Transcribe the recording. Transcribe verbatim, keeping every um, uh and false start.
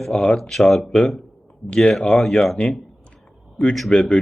F A çarpı G A yani üç B bölü.